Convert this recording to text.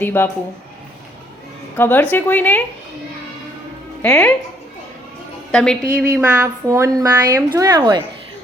બાપુ ખબર છે કોઈને? હે, તમે ટીવીમાં, ફોનમાં એમ જોયા હોય.